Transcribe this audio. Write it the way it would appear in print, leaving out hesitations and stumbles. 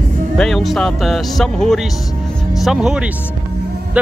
Bij ons staat Sam Horis. Sam Horis, de